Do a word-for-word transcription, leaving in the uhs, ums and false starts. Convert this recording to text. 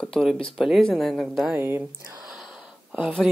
Который бесполезен, а иногда и вреден.